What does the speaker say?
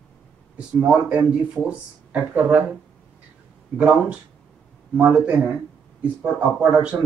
Small mg force act कर रहा है। ग्राउंड मान लेते हैं इस पर अपवर्ड एक्शन।